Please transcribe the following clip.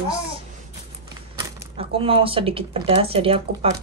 Aku mau sedikit pedas, jadi aku pakai.